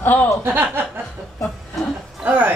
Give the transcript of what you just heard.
Oh. All right.